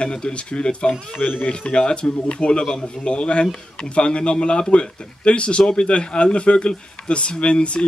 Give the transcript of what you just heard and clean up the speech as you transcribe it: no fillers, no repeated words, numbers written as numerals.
Haben natürlich das Gefühl, jetzt fängt der Frühling richtig an, jetzt müssen wir aufholen, was wir verloren haben, und fangen nochmal an zu brüten. Dann ist es so bei den allen Vögeln, dass wenn sie